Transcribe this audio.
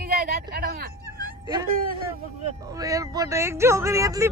જાય દાંત કાઢવામાં. એરપોર્ટ એક છોકરી એટલી.